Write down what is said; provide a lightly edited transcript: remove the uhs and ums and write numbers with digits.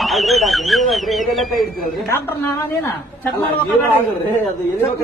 ಅಲ್ರಿ ಡಾಕ್ಟರ್, ನೀವಲ್ರಿ ಎಲ್ಲೆಲ್ಲ ಕೈ ಇಡ್ತೀರಲ್ರಿ? ಡಾಕ್ಟರ್ ನಾನ ನೀನ ಚೆಕ್ ಮಾಡ್ಬೇಕಲ್ಲ. ನೀವು ಆಗಲ್ರಿ ಅದು ಎಲ್ಲಿ.